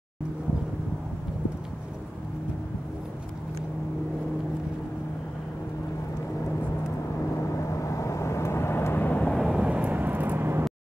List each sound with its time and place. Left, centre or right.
7.3 s vehicle: left
9.4 s vehicle: centre
9.7 s vehicle: right